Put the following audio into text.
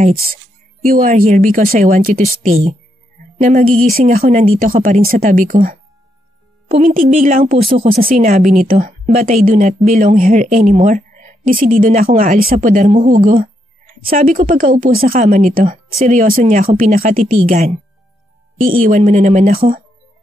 Rights. You are here because I want you to stay. Na magigising ako, nandito ka pa rin sa tabi ko. Pumintig bigla ang puso ko sa sinabi nito. But I do not belong here anymore. Desidido na akong aalis sa poder mo, Hugo. Sabi ko pagkaupo sa kama nito, seryoso niya akong pinakatitigan. Iiwan mo na naman ako.